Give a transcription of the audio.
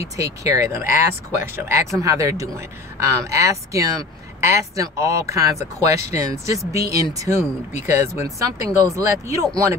Take care of them. Ask questions. Ask them how they're doing. Ask them all kinds of questions. Just be in tune, because when something goes left, you don't want to